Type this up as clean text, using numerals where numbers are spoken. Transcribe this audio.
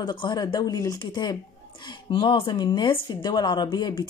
القاهرة الدولي للكتاب. معظم الناس في الدول العربية.